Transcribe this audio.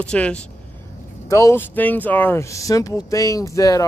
Filters. Those things are simple things that